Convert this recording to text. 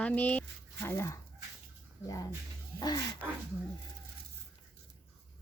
Aming ano, yan.